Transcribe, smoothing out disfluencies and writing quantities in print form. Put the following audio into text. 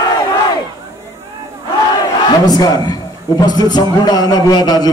नमस्कार। उपस्थित सम्पूर्ण आमा बुवा दाजु।